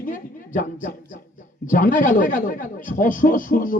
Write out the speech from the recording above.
জানছে। জানা গেল 600 শূন্য।